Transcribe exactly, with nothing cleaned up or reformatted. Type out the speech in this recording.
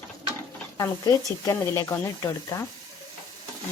നമുക്ക് ചിക്കൻ ഇതിലേക്കൊന്ന് ഇട്ട് കൊടുക്കാം.